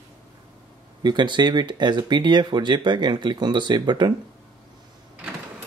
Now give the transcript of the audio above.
You can save it as a PDF or JPEG and click on the save button.